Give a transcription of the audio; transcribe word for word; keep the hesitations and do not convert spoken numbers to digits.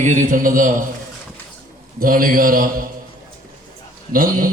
ತಂಡದ ದಾಳಿಗಾರ. ನಂದ.